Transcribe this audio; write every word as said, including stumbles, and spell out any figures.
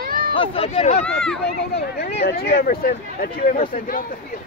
Hustle, good hustle. Keep going, go, go. There it is. That's you, Emerson. That's you, Emerson. Get off the field.